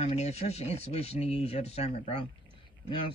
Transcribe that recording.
Is. Trust your intuition and use your discernment, bro. You know what I'm